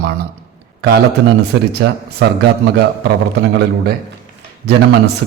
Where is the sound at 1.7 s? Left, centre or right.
Right.